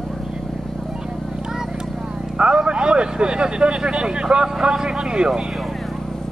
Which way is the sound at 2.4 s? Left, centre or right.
Centre.